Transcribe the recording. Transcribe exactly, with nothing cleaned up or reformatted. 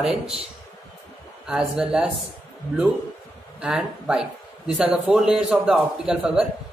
Orange as well as blue and white. These are the four layers of the optical fiber.